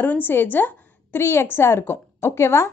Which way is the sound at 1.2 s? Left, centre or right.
Left.